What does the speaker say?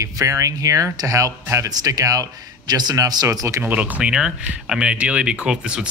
fairing here to help have it stick out just enough so it's looking a little cleaner. I mean, ideally it'd be cool if this would